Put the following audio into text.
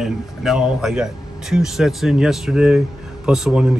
And now I got two sets in yesterday, plus the one in the